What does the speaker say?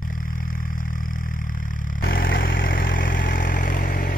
(no speech)